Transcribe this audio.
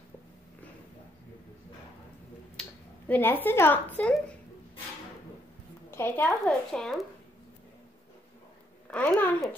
Vanessa Johnson. Check out her channel. I'm on her